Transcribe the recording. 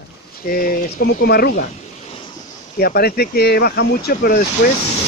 Que es como Comarruga, que aparece que baja mucho, pero después